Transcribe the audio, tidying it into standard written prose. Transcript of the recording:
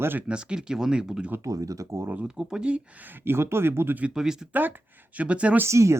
Залежить, наскільки вони будуть готові до такого розвитку подій і готові будуть відповісти так, щоб це Росія.